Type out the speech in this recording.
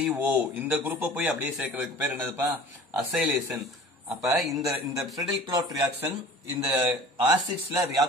CO இந்த குரூப்பை போய் அப்படியே சேர்க்கறதுக்கு பேர் என்னதுப்பா? அசைலேஷன். அப்ப இந்த Friedel craft reaction இந்த ஆசிட்ஸ்ல.